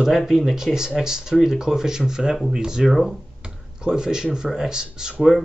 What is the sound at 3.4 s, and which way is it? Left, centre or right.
Speech, centre.